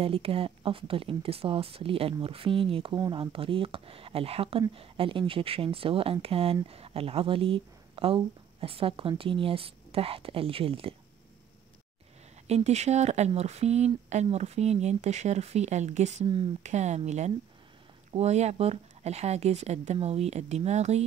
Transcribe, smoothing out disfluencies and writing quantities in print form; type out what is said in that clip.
لذلك أفضل امتصاص للمورفين يكون عن طريق الحقن، ال injection، سواء كان العضلي أو ال subcutaneous تحت الجلد. انتشار المورفين: المورفين ينتشر في الجسم كاملا ويعبر الحاجز الدموي الدماغي.